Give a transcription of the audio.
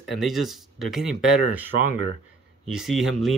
And they're getting better and stronger. You see him leaning.